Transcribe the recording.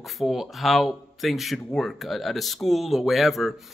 For how things should work at a school or wherever.